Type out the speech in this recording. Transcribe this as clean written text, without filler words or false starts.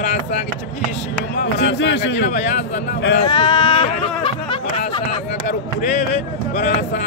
Barahasanga ikibyihishe inyuma, barahasanga nyirabayazana, barahasanga umwihariko, barahasanga garuka urebe, barahasanga.